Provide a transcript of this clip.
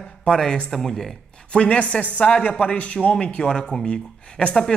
para esta mulher. Foi necessária para este homem que ora comigo. Esta